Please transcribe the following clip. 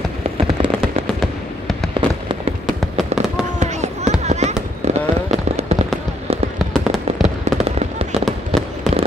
Ừ.